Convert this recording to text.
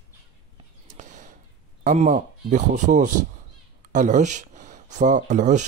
أما بخصوص العش فالعش.